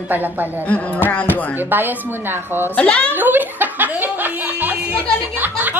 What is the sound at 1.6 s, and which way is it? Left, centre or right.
A woman's voice, right.